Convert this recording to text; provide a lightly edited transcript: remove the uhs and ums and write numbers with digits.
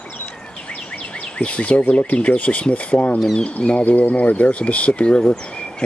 This is overlooking Joseph Smith Farm in Nauvoo, Illinois. There's the Mississippi River.